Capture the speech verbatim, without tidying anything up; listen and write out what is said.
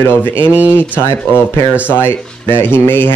Of any type of parasite that he may have.